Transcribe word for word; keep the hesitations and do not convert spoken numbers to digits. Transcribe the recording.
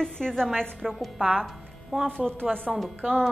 Precisa mais se preocupar com a flutuação do câmbio.